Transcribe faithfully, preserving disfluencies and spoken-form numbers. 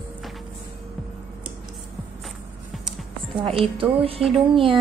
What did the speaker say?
Setelah itu hidungnya.